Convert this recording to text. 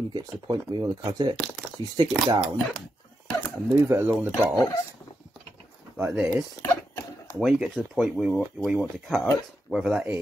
You get to the point where you want to cut it, so you stick it down and move it along the box like this. And when you get to the point where you want to cut, whether that